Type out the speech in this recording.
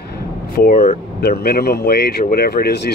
for their minimum wage or whatever it is these